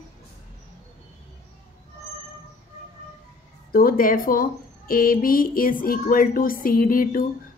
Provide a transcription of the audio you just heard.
तो therefore AB is equal to CD2।